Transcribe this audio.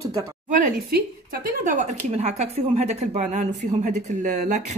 تقطع. Voilà les filles، تعطينا دوائر كيما هكاك، فيهم هذاك ال banane وفيهم هذاك la.